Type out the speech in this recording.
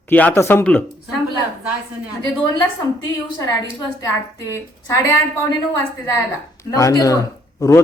की आता संपलं? संपलं. जायचं नाही. म्हणजे 2ला संपती, येऊ सर 2:30 वाजते, 8 ते 8:30, 8:45 वाजते जायला, 9 ते आणि 2. रोज.